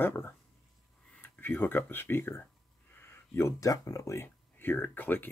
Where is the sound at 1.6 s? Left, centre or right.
Left.